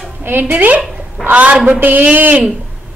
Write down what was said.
ఏంటిది? ఆర్బుటిన్.